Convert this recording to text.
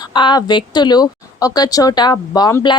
ఆ వ్యక్తులు ఒక చోట బాంబ్.